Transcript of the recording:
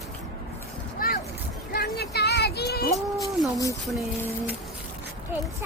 와우, 이거 하나 따야지. 오, 너무 이쁘네. 괜찮아.